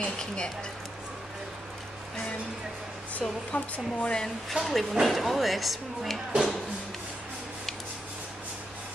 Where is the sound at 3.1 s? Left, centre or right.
Left.